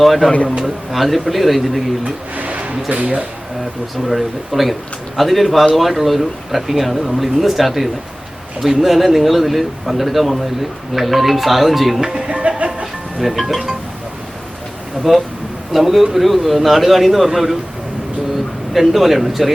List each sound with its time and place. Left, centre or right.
0.0 s a man's voice: centre
2.3 s a sound: right
2.9 s speech: right
4.1 s a man's voice: centre
12.3 s music: right
13.1 s a man's voice: centre
15.1 s a man's voice: centre
18.7 s a man's voice: centre